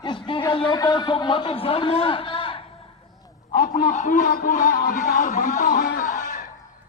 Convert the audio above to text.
इस diesel locomotive shed में अपना पूरा पूरा अधिकार बनता है।